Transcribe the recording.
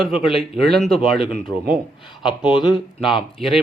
உணர்வுகளை இழந்து வாழுகின்றோமோ அப்போது நாம் இறை.